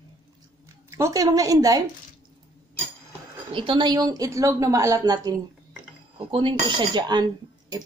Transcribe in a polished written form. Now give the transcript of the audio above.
Okay mga inday, ito na yung itlog na maalat natin. Kukunin ko siya dyan.